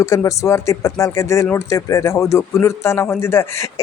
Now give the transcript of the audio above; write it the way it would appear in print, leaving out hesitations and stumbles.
ಲೂಕನ ಸುವಾರ್ತೆ 24 ಅಧ್ಯಾಯದಲ್ಲಿ ನೋಡ್ತೇವೆ ಪ್ರಿಯರೇ. ಹೌದು, ಪುನರುತ್ಥಾನ ಹೊಂದಿದ.